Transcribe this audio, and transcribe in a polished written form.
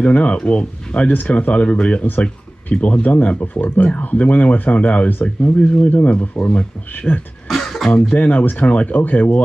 Don't know. Well, I just kind of thought everybody, it's like people have done that before. But No. then when I found out, it's like nobody's really done that before. I'm like, well, shit. Then I was kind of like, okay, well,